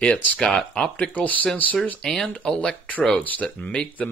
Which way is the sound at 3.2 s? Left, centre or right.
Left.